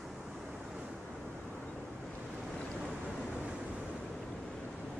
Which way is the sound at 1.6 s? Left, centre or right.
Centre.